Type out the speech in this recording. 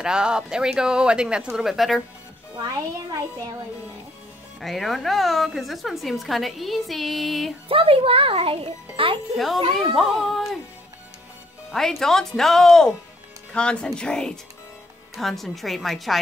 Up. There we go. I think that's a little bit better. Why am I failing this? I don't know, because this one seems kind of easy. Tell me why. I can't Tell me why. I don't know. Concentrate. Concentrate, my child.